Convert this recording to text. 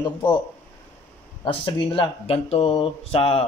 Ganun po. Tapos sasabihin nila, ganto sa